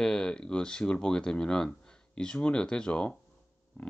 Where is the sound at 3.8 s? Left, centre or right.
Left.